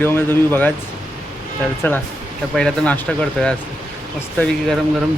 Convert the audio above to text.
व्हिडिओमध्ये तुम्ही बघाच. तर चला, तर पहिला तर नाश्ता करतोय आज मस्तपैकी गरम गरम.